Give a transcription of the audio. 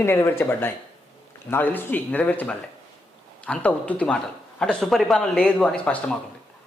నెరవేర్చబడ్డాయి? నాకు తెలిసి నెరవేర్చబడలే, అంత ఉత్తుత్తి మాటలు. అంటే సుపరిపాలన లేదు అని స్పష్టమవుతుంది.